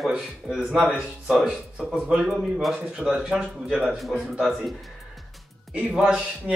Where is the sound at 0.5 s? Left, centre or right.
Centre.